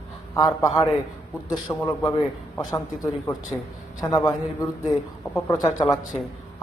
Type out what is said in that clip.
আর পাহাড়ে উদ্দেশ্যমূলকভাবে অশান্তি তৈরি করছে, সেনাবাহিনীর বিরুদ্ধে অপপ্রচার চালাচ্ছে।